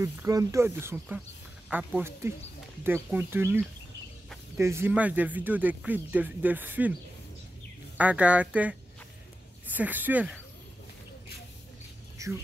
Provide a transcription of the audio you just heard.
Grandeur de son temps à poster des contenus, des images, des vidéos, des clips, des films à caractère sexuel.